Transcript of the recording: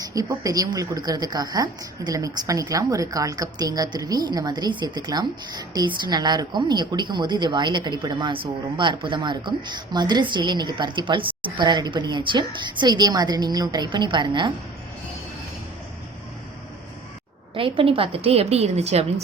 இப்போ பெரியவங்களுக்கு கொடுக்கறதுக்காக இதில் மிக்ஸ் பண்ணிக்கலாம். ஒரு 1/4 கப் தேங்காய் துருவி இந்த மாதிரி சேர்த்துக்கலாம். டேஸ்ட்டு நல்லாயிருக்கும். நீங்கள் குடிக்கும்போது இது வாயில் கடிப்படுமா, ஸோ ரொம்ப அற்புதமாக இருக்கும். மதுரை ஸ்டைலில் இன்றைக்கி பருத்திப்பால் சூப்பராக ரெடி பண்ணியாச்சு. ஸோ இதே மாதிரி நீங்களும் ட்ரை பண்ணி பாருங்கள். ட்ரை பண்ணி பார்த்துட்டு எப்படி இருந்துச்சு அப்படின்னு.